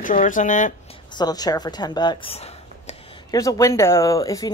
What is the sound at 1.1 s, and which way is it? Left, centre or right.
A woman's voice, centre.